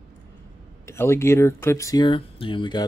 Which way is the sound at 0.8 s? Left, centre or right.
Centre.